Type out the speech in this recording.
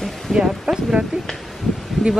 Di atas berarti di